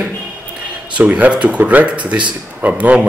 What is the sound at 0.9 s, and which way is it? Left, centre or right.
Speech, centre.